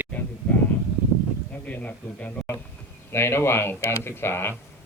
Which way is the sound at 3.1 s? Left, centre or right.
Left.